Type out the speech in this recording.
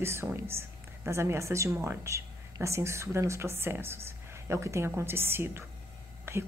Restrições, nas ameaças de morte, na censura nos processos. É o que tem acontecido.